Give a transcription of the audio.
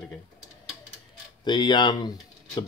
Again. The